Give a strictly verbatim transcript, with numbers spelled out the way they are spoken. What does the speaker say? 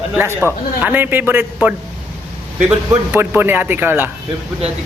Last po. Ano yung favorite food, Favorite food? food po ni Ate Carla? Favorite food ni Ate.